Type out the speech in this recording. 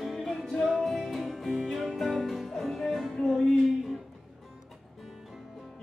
Even Joey, you're not an employee.